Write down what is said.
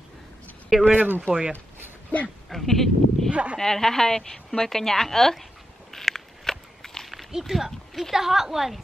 Get rid of them for you. Đây, đây, mời cả nhà ăn ớt. Eat the hot ones.